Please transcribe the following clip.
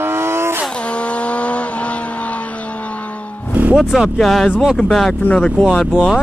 What's up, guys? Welcome back for another quad vlog.